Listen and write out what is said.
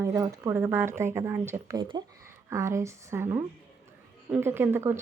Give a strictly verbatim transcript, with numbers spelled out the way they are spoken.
ఇదవుతుంది, పొడిగా బారుతాయి కదా అని చెప్పి అయితే ఆరేసాను. ఇంకా కిందకు.